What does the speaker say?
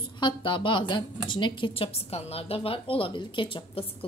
Hatta bazen içine ketçap sıkanlar da var. Olabilir. Ketçap da sıkılır.